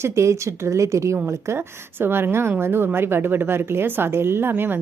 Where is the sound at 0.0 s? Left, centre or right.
Right.